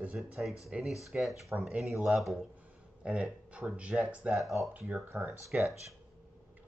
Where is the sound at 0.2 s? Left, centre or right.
Centre.